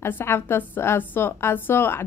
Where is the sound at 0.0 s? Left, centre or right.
Left.